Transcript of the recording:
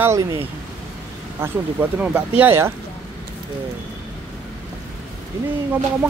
Ini langsung dibuatin sama Mbak Tia ya. Oke. Ini ngomong-ngomong.